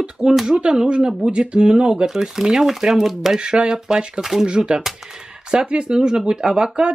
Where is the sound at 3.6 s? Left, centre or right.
Centre.